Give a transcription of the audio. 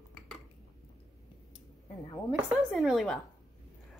And now we'll mix those in really well.